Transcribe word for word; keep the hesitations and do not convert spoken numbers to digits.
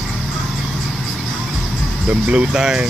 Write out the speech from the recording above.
Them blue things.